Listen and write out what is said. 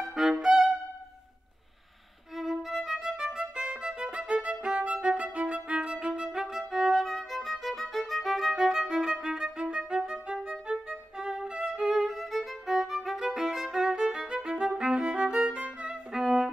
(no speech)